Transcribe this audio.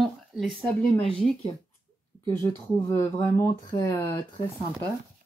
Les sablés magiques que je trouve vraiment très, très sympa.